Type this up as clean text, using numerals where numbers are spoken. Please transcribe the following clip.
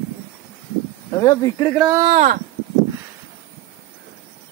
പിക്കെടുക്കടാ.